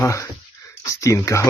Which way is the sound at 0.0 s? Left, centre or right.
Left.